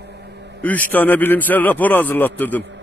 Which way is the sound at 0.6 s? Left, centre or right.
Left.